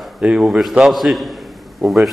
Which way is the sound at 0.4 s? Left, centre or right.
Centre.